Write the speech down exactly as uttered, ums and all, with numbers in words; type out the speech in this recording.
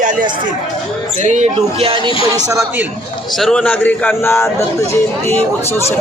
आले असतील तरी ढोकी आणि परिसरातील सर्व नागरिकांना दत्त जयंती उत्सव.